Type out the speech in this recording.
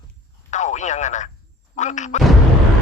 เก้าอีหยังอะนะมัน